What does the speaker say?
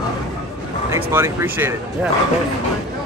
Thanks, buddy. Appreciate it. Yeah, of course.